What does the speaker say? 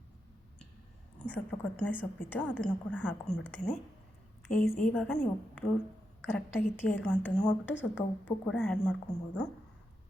ಸ್ವಲ್ಪ ಕೊತ್ತಂಬರಿ ಸೊಪ್ಪಿತ್ತು, ಅದನ್ನು ಕೂಡ ಹಾಕ್ಕೊಂಡ್ಬಿಡ್ತೀನಿ. ಇವಾಗ ನೀವು ಉಪ್ಪು ಕರೆಕ್ಟಾಗಿ ಇದೆಯಾ ಇಲ್ವಾ ಅಂತ ನೋಡಿಬಿಟ್ಟು ಸ್ವಲ್ಪ ಉಪ್ಪು ಕೂಡ ಆ್ಯಡ್ ಮಾಡ್ಕೊಬೋದು.